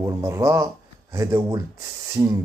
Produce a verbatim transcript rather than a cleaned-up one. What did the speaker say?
مرة. هذا ولد سين.